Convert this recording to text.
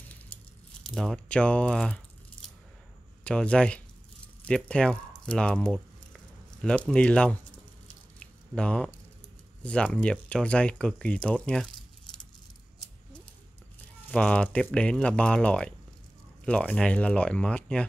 Đó, cho dây. Tiếp theo là một lớp ni lông. Đó, giảm nhiệt cho dây cực kỳ tốt nha. Và tiếp đến là ba loại. Loại này là loại mát nha.